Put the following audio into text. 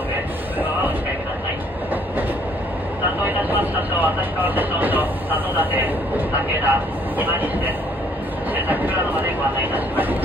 通話はお控えください。担当いたします車掌、旭川車掌所、里舘、武田、今西です。終着富良野までご案内いたします。